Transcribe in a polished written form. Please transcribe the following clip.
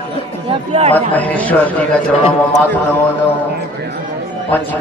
मदमहेश्वर जी का चरणों में माथु नमो नमो। पंच।